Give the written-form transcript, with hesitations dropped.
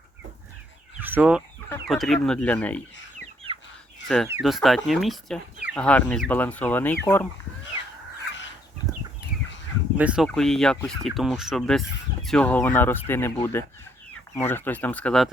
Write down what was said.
Що потрібно для неї? Це достатньо місця, гарний збалансований корм високої якості, тому що без цього вона рости не буде. Може хтось там сказати,